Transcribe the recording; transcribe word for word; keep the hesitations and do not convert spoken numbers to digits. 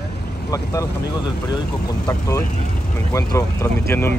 Hola, ¿qué tal, amigos del periódico Contacto Hoy? Me encuentro transmitiendo en